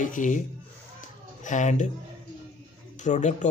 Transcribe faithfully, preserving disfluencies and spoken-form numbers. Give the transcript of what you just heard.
A and product.